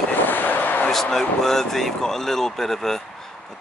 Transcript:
Most noteworthy, you've got a little bit of a